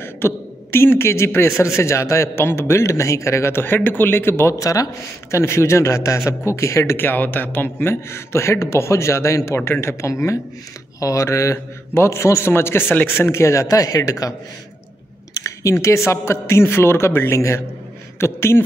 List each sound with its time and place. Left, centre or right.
0.0 s a man's voice: left
4.6 s a man's voice: left
5.3 s a man's voice: left
7.0 s a man's voice: left
15.4 s a sound: left
16.1 s speech: left